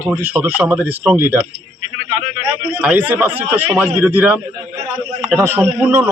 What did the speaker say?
কমিটির সদস্য, আমাদের strong leader. ISF আশ্রিত সমাজ বিরোধীরা এটা সম্পূর্ণ।